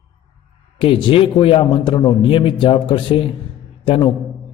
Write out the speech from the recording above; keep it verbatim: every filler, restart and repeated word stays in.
કે જે કોઈ આ મંત્રનો નિયમિત જાપ કરશે તેનું.